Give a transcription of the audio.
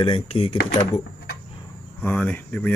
Lengki kita cabut. Ha ni dia punya.